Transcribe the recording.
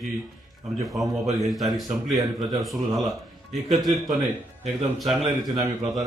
आमचे फॉर्म वापस घ्यायची तारीख संपली आणि प्रचार सुरू झाला. एकत्रितपणे एकदम चांगल्या रीतीने आम्ही प्रचार.